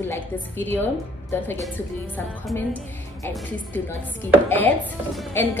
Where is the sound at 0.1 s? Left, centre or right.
Centre.